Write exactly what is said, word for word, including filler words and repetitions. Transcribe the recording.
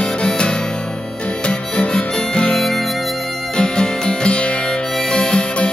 (no speech)